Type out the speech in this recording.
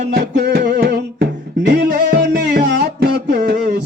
నీలోని ఆత్మకు.